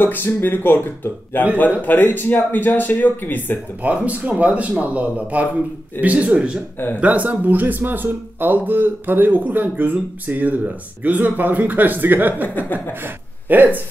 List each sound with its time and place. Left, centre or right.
0.0 s speech: left
3.8 s speech: right